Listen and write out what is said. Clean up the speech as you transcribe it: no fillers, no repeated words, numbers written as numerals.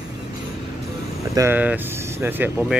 Atas nasihat Pomen.